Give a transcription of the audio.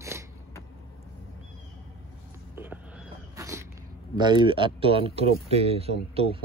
ដីវាអត់ទាន់គ្រប់ទេសុំទោស។